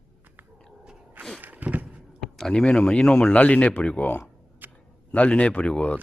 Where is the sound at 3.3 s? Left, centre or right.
Left.